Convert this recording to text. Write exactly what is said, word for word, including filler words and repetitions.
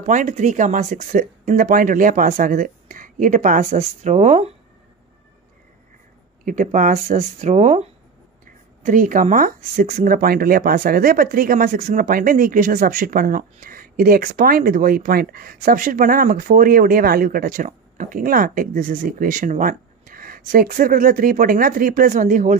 Point three comma six இந்த point வழியாக pass ஆகுது. It passes through it passes through three comma சிக்ஸுங்கிற point வழியாக pass ஆகுது. இப்போ த்ரீ கமா சிக்ஸுங்கிற பாயிண்ட்டை இந்த ஈக்குவேஷனை சப்ஸ்டியூட் பண்ணணும். இது எக்ஸ் பாயிண்ட், இது Y point. Substitute பண்ணால் நமக்கு ஃபோர் ஏ உடைய வேல்யூ கிடச்சிரும். ஓகேங்களா? Take this is equation one. So x இருக்கிறதுல த்ரீ போட்டிங்கன்னா three plus one the whole.